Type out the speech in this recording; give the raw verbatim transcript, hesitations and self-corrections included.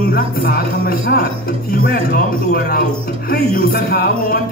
รักษาธรรมชาติที่แวดล้อมตัวเราให้อยู่สถาวร